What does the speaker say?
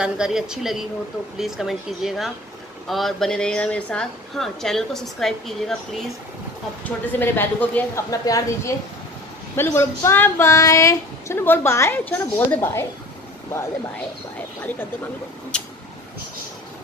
जानकारी अच्छी लगी हो तो प्लीज़ कमेंट कीजिएगा और बने रहिएगा मेरे साथ। हाँ, चैनल को सब्सक्राइब कीजिएगा प्लीज़। अब छोटे से मेरे बैलू को भी अपना प्यार दीजिए। बैलू बोलो बाय बाय, चलो बोल बाय, चलो बोल दे बाय, बोल दे bye bye, bye कर दे मामी को।